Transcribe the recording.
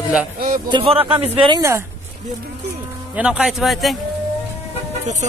Telefon raqamingizni bering-da. Yana qaytib ayting.